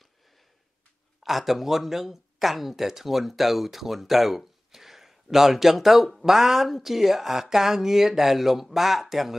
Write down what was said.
អាទម្ងន់នឹងកាន់តែធ្ងន់ទៅធ្ងន់ទៅដល់អញ្ចឹងទៅបានជាអាការងារដែលលំបាកទាំង